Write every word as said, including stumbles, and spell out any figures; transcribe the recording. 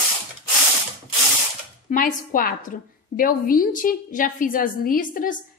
Mais quatro. Deu vinte, já fiz as listras.